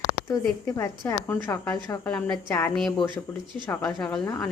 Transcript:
তো দেখতে পাচ্ছ এখন সকাল সকাল আমরা চা নিয়ে বসে পড়েছি। সকাল সকাল না, অনেক।